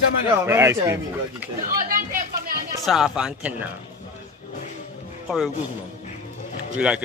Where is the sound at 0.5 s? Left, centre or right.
Centre.